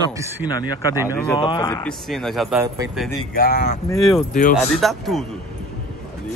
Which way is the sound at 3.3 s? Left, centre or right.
Left.